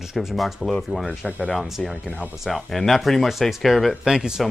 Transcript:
Description box below if you wanted to check that out and see how you can help us out. And that pretty much takes care of it. Thank you so